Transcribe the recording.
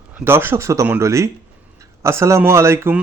দর্শক শ্রোতামণ্ডলী, আসসালামু আলাইকুম।